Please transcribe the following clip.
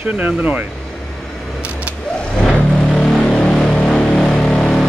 And the noise.